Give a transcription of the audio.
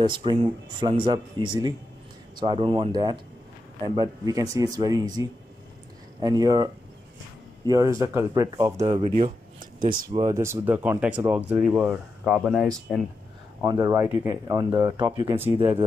The spring flungs up easily, so I don't want that. But we can see it's very easy. And here is the culprit of the video. This the contacts of the auxiliary were carbonized, and on the right on the top you can see that